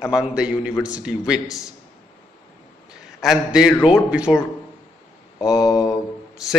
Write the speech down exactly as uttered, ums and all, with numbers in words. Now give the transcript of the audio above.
Among the university wits. And they wrote before uh,